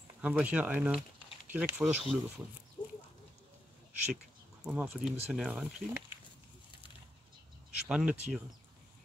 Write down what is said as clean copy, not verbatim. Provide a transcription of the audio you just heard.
Haben wir hier eine direkt vor der Schule gefunden. Schick. Gucken wir mal, ob wir die ein bisschen näher rankriegen. Spannende Tiere.